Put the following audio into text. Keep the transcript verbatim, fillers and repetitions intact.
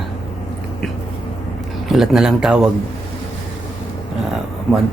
Hulat na lang tawag. Uh,